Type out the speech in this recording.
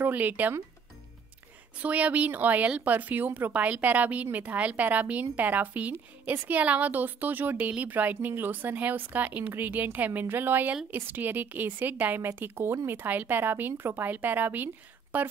Petrolatum, soybean oil, perfume, propyl paraben, methyl paraben, paraffin. इसके अलावा दोस्तों जो daily brightening lotion है उसका इंग्रेडिएंट है mineral oil, stearic acid, dimethicone, methyl paraben, propyl paraben,